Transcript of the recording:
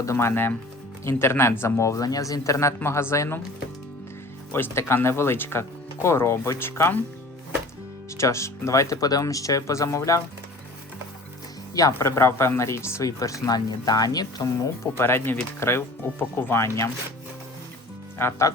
До мене інтернет-замовлення з інтернет-магазину. Ось така невеличка коробочка. Що ж, давайте подивимося, що я позамовляв. Я прибрав, певна річ, свої персональні дані, тому попередньо відкрив упакування. А так.